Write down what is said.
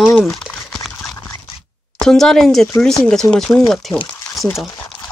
전자레인지에 돌리시는 게 정말 좋은 것 같아요. 진짜.